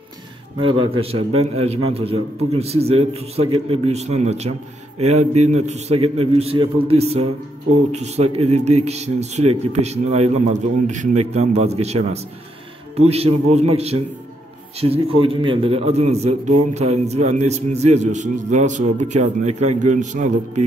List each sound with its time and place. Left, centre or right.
0.6 s a man's voice: right